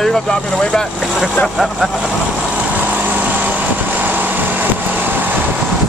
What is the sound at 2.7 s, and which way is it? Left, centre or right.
Vehicle, right.